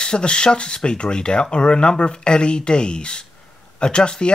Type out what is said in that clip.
To the shutter speed readout are a number of LEDs. Adjust the